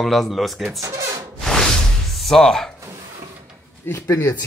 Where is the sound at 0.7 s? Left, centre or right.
Right.